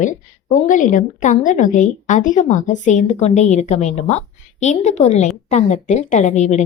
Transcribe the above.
உங்களிடம் தங்க நகை அதிகமாக சேர்ந்து கொண்டே இருக்க வேண்டுமா? இந்த பொருளை தங்கத்தில் தடவி விடுங்கள்.